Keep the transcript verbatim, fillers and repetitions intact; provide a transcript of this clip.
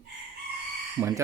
เหมือนจะ